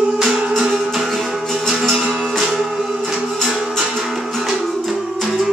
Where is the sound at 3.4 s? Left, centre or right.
Centre.